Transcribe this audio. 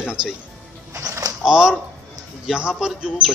रहना चाहिए। और यहाँ पर जो।